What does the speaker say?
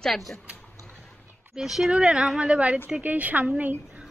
চারজন। বেশি দূরে না, আমাদের বাড়ির থেকেই সামনেই।